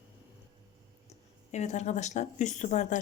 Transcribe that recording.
Evet arkadaşlar, 3 su bardağı.